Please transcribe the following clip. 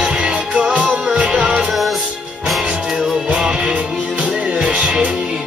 Mythical Madonnas still walking in their shade.